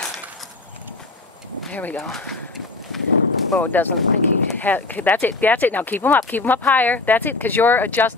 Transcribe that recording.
There we go. Bo doesn't think he has, that's it, that's it. Now keep him up, keep him up higher. That's it, because you're adjusting.